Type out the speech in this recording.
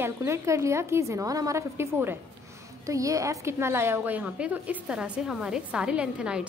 Calculate कर लिया कि जेनॉन हमारा 54 है, तो ये F कितना लाया होगा यहाँ पे। तो इस तरह से हमारे सारे लैंथेनाइड्स